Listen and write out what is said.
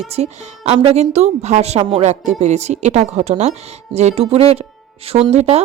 আমরা কিন্তু ভারসাম্য রাখতে পেরেছি। এটা ঘটনা যে টুপুরের সন্ধেটা।